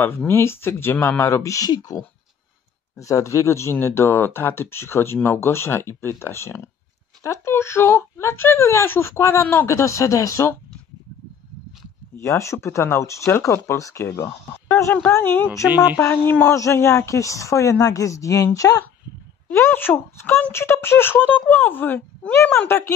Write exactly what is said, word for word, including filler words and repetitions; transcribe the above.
W miejsce, gdzie mama robi siku. Za dwie godziny do taty przychodzi Małgosia i pyta się. Tatusiu, dlaczego Jasiu wkłada nogę do sedesu? Jasiu pyta nauczycielkę od polskiego. Proszę pani, czy ma pani może jakieś swoje nagie zdjęcia? Jasiu, skąd ci to przyszło do głowy? Nie mam takiej.